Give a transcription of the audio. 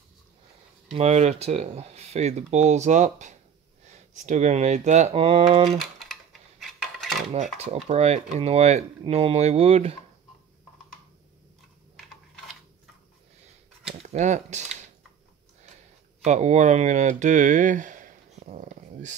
Motor to feed the balls up. Still going to need that one. Want that to operate in the way it normally would. Like that. But what I'm going to do, this